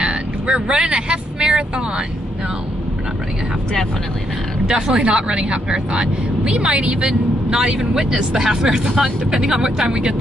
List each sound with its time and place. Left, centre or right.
0.7 s speech: right
4.6 s speech: centre
7.5 s speech: centre